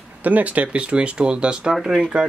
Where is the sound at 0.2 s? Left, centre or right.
Right.